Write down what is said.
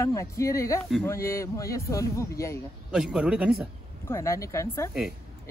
Ng'aki ere iga, moye solve buya iga. Ng'aki kwarure ekanisa? Nkoenda ande ekanisa.